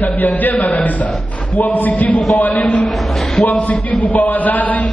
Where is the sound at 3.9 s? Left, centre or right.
Left.